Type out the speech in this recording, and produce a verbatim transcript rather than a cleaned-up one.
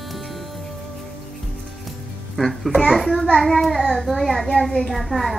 嗯，漱漱口。老鼠把他的耳朵咬掉，所以他怕。